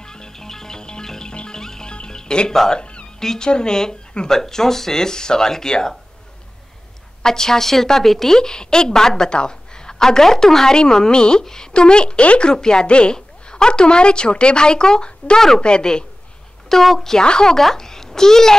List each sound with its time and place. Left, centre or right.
0.0 s music: centre
3.2 s a woman's voice: centre
7.2 s a woman's voice: centre
8.4 s a woman's voice: centre
16.6 s a woman's voice: centre
17.2 s a woman's voice: centre